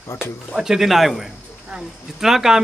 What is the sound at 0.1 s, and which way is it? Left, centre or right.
Speech, left.